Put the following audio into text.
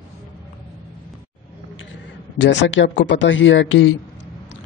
जैसा कि आपको पता ही है कि।